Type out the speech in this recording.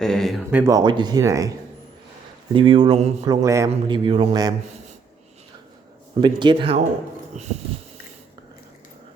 ไม่บอกว่าอยู่ที่ไหน รีวิวโรงแรม รีวิวโรงแรม มันเป็นเกสต์เฮาส์